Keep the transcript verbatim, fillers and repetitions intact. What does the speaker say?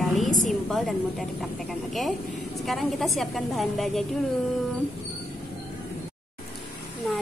Simple dan mudah dipraktekkan. Oke, sekarang kita siapkan bahan-bahannya dulu. Nah,